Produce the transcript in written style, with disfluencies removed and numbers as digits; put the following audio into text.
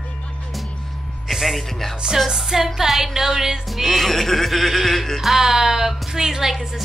If anything, to help us out. Senpai noticed me. Please like and subscribe.